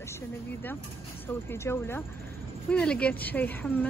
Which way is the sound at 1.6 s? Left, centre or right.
Centre.